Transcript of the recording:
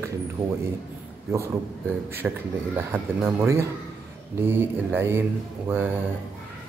اللي هو إيه، بيخرج بشكل إلى حد ما مريح للعين.